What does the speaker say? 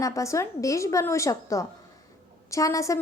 पासून डिश बनवू शकतो. छान असं.